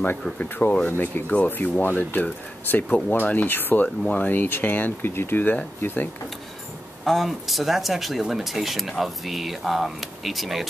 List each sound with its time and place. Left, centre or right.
0.4 s speech: left
3.8 s speech: left
7.1 s speech: centre